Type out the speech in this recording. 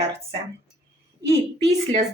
І після